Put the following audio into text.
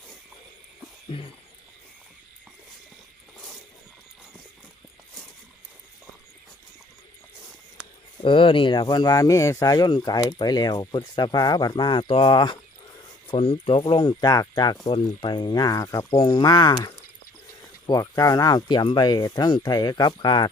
นี่แหละเพิ่นว่าเมษายนไกลไปแล้วพฤษภาบัดมาต่อ ฝนตกลงจากต้นไปหญ้ากระปงมา พวกเจ้าหน้าเตรียมใบทั้งไถกับขาด